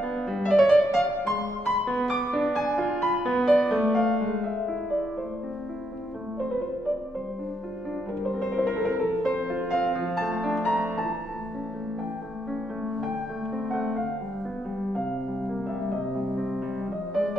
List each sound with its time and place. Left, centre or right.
0.3 s music: centre
4.3 s music: left
8.4 s music: centre
13.7 s music: centre
15.5 s music: centre